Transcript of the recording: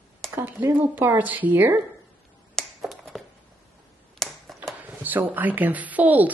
Cut little parts here, so I can fold